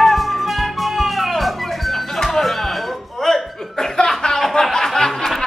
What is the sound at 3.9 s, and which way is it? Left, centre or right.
Music, centre.